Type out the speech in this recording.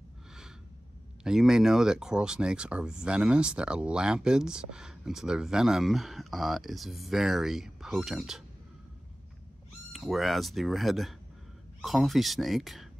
Now you may know that coral snakes are venomous, they're elapids, and so their venom is very potent. Whereas the red coffee snake